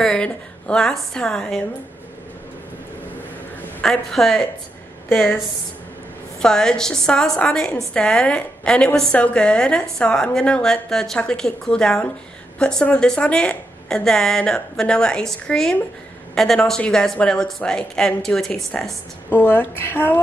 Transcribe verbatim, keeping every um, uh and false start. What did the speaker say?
Last time I put this fudge sauce on it instead, and it was so good. So I'm gonna let the chocolate cake cool down, put some of this on it, and then vanilla ice cream, and then I'll show you guys what it looks like and do a taste test. Look how